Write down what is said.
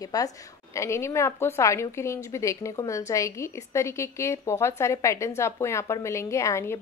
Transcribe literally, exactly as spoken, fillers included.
के पास। एंड इन्हीं में आपको साड़ियों की रेंज भी देखने को मिल जाएगी। इस तरीके के बहुत सारे पैटर्न्स आपको यहाँ पर मिलेंगे। एंड ये।